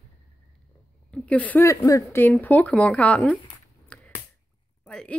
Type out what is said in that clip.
Gefüllt mit den Pokémon-Karten. Weil ich